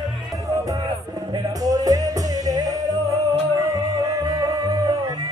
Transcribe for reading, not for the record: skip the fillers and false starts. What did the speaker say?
El amor y el dinero.